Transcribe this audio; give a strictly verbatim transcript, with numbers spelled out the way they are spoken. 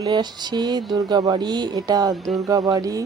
চলে আসছি দুর্গাবাড়ি। এটা দুর্গাবাড়ি।